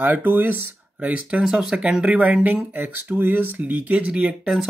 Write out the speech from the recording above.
R2 is resistance of secondary winding, X2 is leakage reactance